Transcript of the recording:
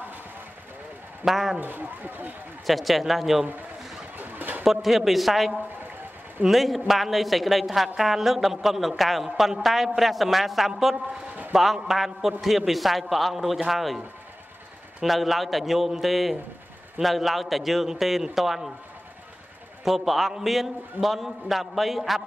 បានចេះចេះណាស់ញោម។ ពុទ្ធាភិសេកនេះបាននៃសេចក្តីថាការលើកតម្កុំដង្កើម ប៉ុន្តែព្រះសម្មាសម្ពុទ្ធព្រះអង្គបានពុទ្ធាភិសេកព្រះអង្គរួចហើយ នៅឡើយតែញោមទេ នៅឡើយតែយើងទេ មិនទាន់ ព្រោះព្រះអង្គមានបុណ្យដើម្បីអ